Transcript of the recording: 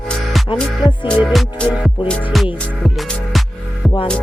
আমি ক্লাস 11-12 পড়েছি এই স্কুলে। 1।